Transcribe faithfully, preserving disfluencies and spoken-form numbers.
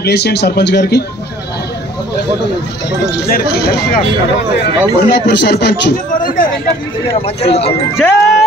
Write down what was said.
Place చేయండి సర్పంచ్ గారికి. కొండాపూర్ సర్పంచ్.